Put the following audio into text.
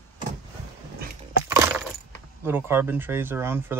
Little carbon trays around for